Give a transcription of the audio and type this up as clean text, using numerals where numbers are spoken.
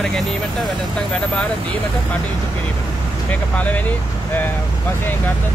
ගැනීමට නැත්නම් වැඩබාර දීමට කටයුතු කිරීම. මේක පළවෙනි වශයෙන් ගත්ත.